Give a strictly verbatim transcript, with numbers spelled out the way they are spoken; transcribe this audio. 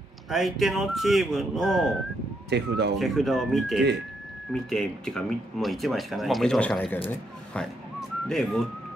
相手のチームの手札を手札を見て、見てっていうか、みもういちまいしかないけど、まあ、もういちまいしかないけどね。はい。で、